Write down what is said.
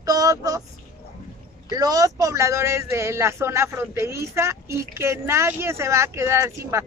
Todos los pobladores de la zona fronteriza y que nadie se va a quedar sin vacuna.